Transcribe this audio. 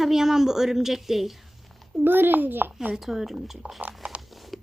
Tabii Yaman, bu örümcek değil. Bu örümcek. Evet, o örümcek.